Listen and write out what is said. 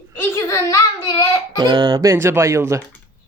İkisinden biri. Ha, bence bayıldı.